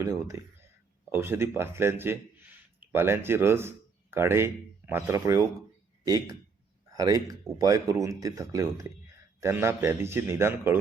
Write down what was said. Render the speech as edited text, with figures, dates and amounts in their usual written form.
होते. औषधी पाल्यांचे रस, काढे, मात्राप्रयोग, हरेक उपाय करून ते थकले होते. त्यांना व्याधीचे निदान कळून.